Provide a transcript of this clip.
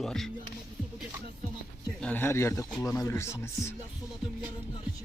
Var. Yani her yerde kullanabilirsiniz.